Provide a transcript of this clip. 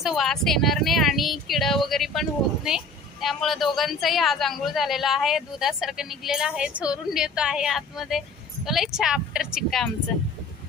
वास येणार नाही आणि किडा वगैरे पण होत नाही. त्यामुळे दोघांचाही आज आंघोळ झालेला आहे, दुधासारखं निघलेलं आहे, चोरून देतो आहे आतमध्ये. तो लई चाप्टर चिक्का आमचं.